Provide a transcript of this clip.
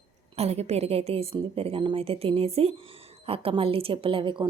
అలాగే పెరుగు అయితే వేసింది. పెరుగన్నం అయితే తినేసి అక్క మళ్ళీ చెప్పులు అవి.